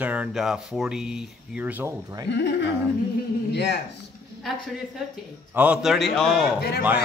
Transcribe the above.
Turned 40 years old, right? Yes. Actually 38. Oh, 30. Oh, my.